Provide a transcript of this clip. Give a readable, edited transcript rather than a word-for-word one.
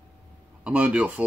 I'm going to do a full